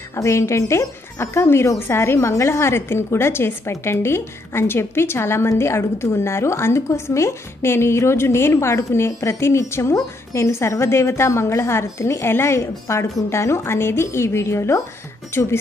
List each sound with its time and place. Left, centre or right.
0.1 s a woman's voice: left